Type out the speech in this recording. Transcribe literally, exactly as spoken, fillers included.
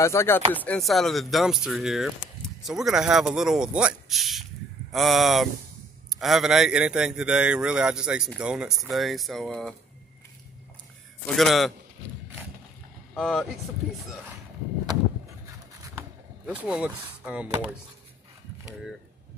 Guys, I got this inside of the dumpster here, so we're gonna have a little lunch. Um, I haven't ate anything today, really. I just ate some donuts today, so uh, we're gonna uh, eat some pizza. This one looks uh, moist right here.